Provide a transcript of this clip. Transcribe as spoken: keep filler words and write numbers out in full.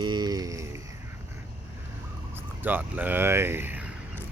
นี่ จอดเลย